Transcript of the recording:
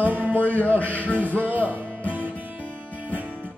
Моя шиза.